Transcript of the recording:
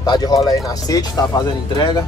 Tá de rolê aí na City, tá fazendo entrega.